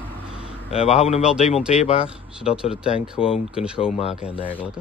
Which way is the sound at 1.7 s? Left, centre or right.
Centre.